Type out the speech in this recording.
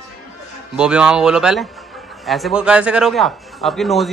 बॉबी मामा बोलो पहले, ऐसे बोल, कैसे करोगे आप? आपकी नोज।